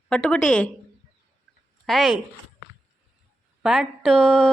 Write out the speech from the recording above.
பட்டுக்குட்டி, ஏய் பட்டு.